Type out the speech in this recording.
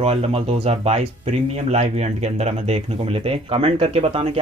Royal Rumble 2022 premium live event के अंदर हमें देखने को मिले थे। कमेंट करके बताना कि।